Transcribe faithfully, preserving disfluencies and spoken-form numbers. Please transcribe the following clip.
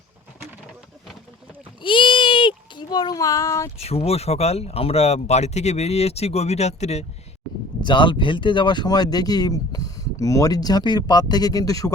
ই কি বড় মাছ! শুভ সকাল। আমরা বাড়ি থেকে বেরিয়ে এসেছি গভীর রাত্রে। জাল ফেলতে যাওয়ার সময় দেখি মরিচঝাঁপির পাত থেকে কিন্তু শুকা।